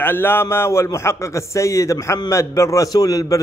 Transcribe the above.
العلامة والمحقق السيد محمد بن رسول.